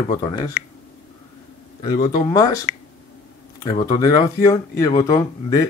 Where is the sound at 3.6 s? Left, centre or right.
Centre.